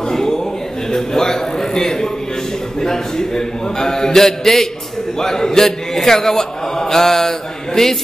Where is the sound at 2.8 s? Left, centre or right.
Centre.